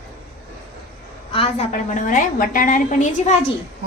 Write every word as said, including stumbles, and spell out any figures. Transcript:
आज आपण बनवणार आहे वटाणा आणि पनीरची भाजी.